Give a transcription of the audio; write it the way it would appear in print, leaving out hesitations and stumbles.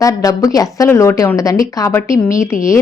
డబ్బుకి అస్సలు లోటే ఉండదండి. కాబట్టి మీది ఏ